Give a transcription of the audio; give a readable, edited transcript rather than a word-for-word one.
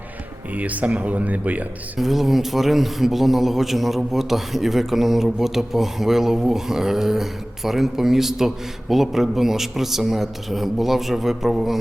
І саме головне — не боятися. Виловом тварин було налагоджена робота і виконана робота по вилову тварин по місту. Було придбано шприцеметр, була вже виправлена.